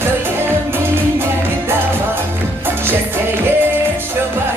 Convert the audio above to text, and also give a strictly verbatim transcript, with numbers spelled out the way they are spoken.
Що я вміння віддала, щастя є, що.